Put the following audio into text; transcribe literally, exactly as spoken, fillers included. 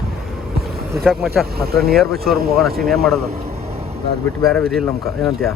ಬಿಸಾಕ್ ಮಚ್ಚ, ಹತ್ರ near by ಶೋರೂಮ್ಗೆ ಹೋಗೋಣ ಅಷ್ಟೇ. ಇನ್ನೇನು ಮಾಡೋದು? ಅದು ಬಿಟ್ಟು ಬೇರೆ ವಿಧಿ ಇಲ್ಲ ನಮ್ಗೆ. ಏನಂತೀಯ?